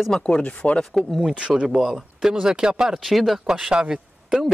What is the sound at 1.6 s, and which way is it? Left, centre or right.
Speech, centre.